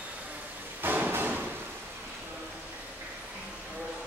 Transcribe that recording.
(no speech)